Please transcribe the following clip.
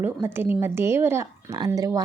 ಮತ್ತು ನಿಮ್ಮ ದೇವರ ಅಂದರೆ.